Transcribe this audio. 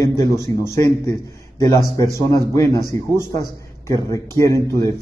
De los inocentes, de las personas buenas y justas que requieren tu defensa.